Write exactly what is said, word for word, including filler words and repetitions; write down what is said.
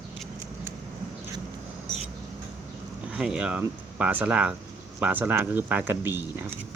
ให้เอ่อปลาสลาปลาสลาก็คือปลากระดีนะครับ